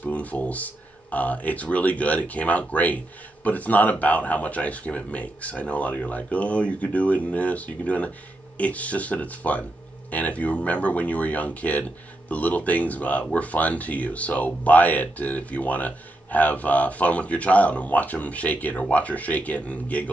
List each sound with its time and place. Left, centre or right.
0.0 s speech: left